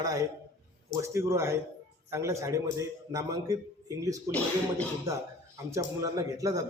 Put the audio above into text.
आहेत, वसतिगृह आहेत. चांगल्या शाळेमध्ये, नामांकित इंग्लिश स्कूलमध्ये सुद्धा आमच्या मुलांना घेतला जातो.